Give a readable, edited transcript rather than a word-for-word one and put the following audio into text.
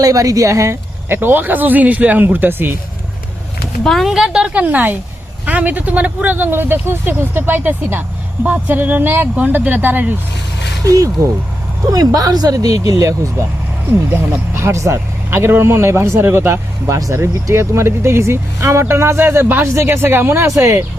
বাড়ি দিয়া, হ্যাঁ, একটা অকাজো জিনিস লই এখন ঘুরতাছি। ভাঙ্গার দরকার নাই, আমি তো তোমার পুরো জঙ্গল খুঁজতে খুঁজতে পাইতাছি না। বাচ্চারা না 1 ঘন্টা ধরে দাঁড়ায় রইছি। কি গো, তুমি বারজারে দিয়ে কিনলে খুঁজবা? তুমি দেখো না ভারজার, আগের বার মনে হয় ভারজারের কথা, বারজারের বিটিয়া তোমার দিতে গেছি, আমারটা না যায় যে বাস যে গেছে গা, মনে আছে?